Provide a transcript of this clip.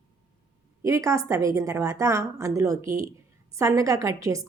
ఇవి కాస్త వేగిన తర్వాత అందులోకి సన్నగా కట్ చేసుకు.